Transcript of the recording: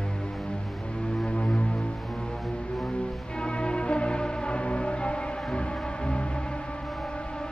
(no speech)